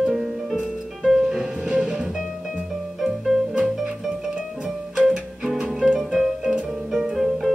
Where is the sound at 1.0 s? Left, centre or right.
Centre.